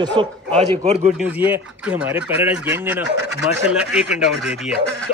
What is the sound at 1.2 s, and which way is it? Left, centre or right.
Speech, centre.